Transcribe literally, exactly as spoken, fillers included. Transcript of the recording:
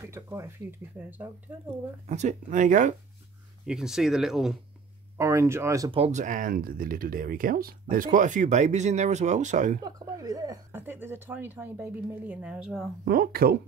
Picked up quite a few, to be fair, so turn over. That's it. There you go. You can see the little orange isopods and the little dairy cows. There's quite a few babies in there as well, so... Look, a baby there. I think there's a tiny, tiny baby millie in there as well. Oh, cool.